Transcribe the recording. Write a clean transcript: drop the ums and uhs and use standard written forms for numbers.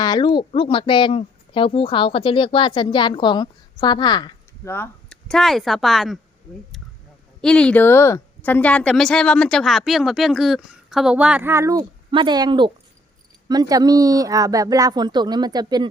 ลูกหมากแดงแถวภูเขาเขาจะเรียกว่าสัญญาณของฟ้าผ่า เหรอ ใช่สาปาน อุ๊ย อีหลีเด้อสัญญาณแต่ไม่ใช่ว่ามันจะผ่าเปี้ยงผ่าเปี้ยงคือ เขาบอกว่าถ้าลูกมะแดงดก มันจะมีแบบเวลาฝนตกเนี่ยมันจะเป็น